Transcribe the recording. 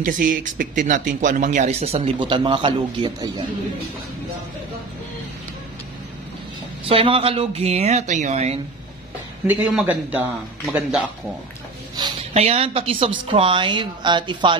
Kasi expected natin kung ano mangyari sa sanlibutan, mga kalugit. Ayan. So ay mga kalugit, ayun. Hindi kayo maganda. Maganda ako. Ayan, paki-subscribe at i-follow.